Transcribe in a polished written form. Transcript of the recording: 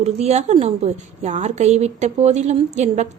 உறுதியாக நம்பு. யார் கைவிட்ட போதிலும் என் பக்தி.